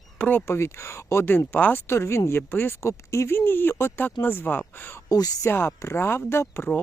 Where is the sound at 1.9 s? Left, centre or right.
Left.